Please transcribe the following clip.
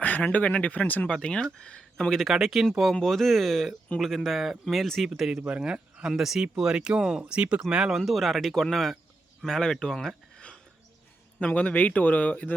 ரெண்டுக்கும் என்ன டிஃப்ரென்ஸ்னு பார்த்தீங்கன்னா, நமக்கு இது கடைக்குன்னு போகும்போது உங்களுக்கு இந்த மேல் சீப்பு தெரியுது பாருங்கள். அந்த சீப்பு வரைக்கும், சீப்புக்கு மேலே வந்து ஒரு அரை அடி கொன்னை மேலே வெட்டுவாங்க. நமக்கு வந்து வெயிட் ஒரு இது.